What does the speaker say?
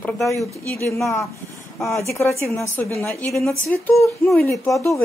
Продают или на декоративно особенно, или на цвету, ну или плодовые.